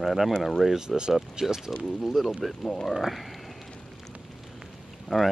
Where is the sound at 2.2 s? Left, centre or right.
Centre.